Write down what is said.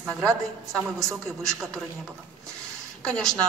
Наградой самой высокой, выше которой не было. Конечно,